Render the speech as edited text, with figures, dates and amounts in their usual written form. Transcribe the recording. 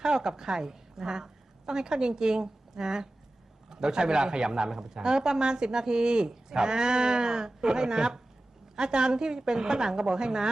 เข้ากับไข่นะคะต้องให้เข้าจริงๆนะ แล้วใช้เวลาขยำนานไหมครับอาจารย์ เออประมาณ 10 นาที ครับ ให้นับ อาจารย์ที่เป็นฝรั่งก็บอกให้นับ